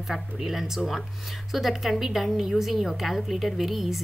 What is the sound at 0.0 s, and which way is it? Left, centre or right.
Speech, centre.